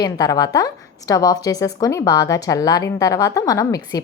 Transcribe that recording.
తర్వాత stove off చేసేసుకొని బాగా చల్లారిన తర్వాత మనం మిక్సీ.